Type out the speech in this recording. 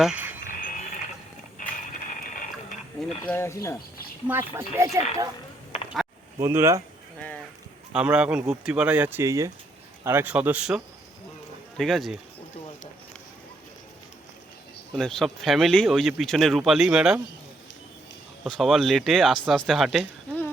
এখানে প্রায় আসি না। মাছ ফাছ পেয়েছে একটা। বন্ধুরা, আমরা এখন গুপ্তিপাড়া যাচ্ছি। এই যে আর এক সদস্য, ঠিক আছে, মানে সব ফ্যামিলি। ওই যে পিছনে রূপালী ম্যাডাম, ও সবার লেটে আস্তে আস্তে হাঁটে।